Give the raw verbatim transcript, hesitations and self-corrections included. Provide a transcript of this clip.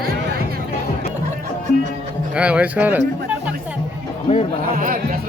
వయసు కావాలి.